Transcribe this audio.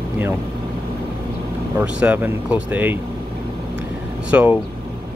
You know, or 7, close to 8. So